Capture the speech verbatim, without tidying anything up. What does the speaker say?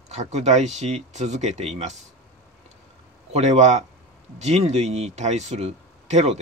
拡大し続けています。これは人類に対するテロ。